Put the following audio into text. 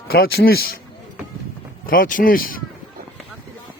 Kaçmış. Kaçmış.